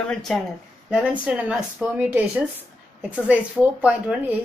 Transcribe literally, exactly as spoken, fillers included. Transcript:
Tamil channel. eleventh standard maths permutations exercise four point one.